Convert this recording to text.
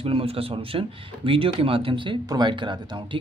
मैं उसका solution video के माध्यम से प्रोवाइड करा देता हूँ, ठीक।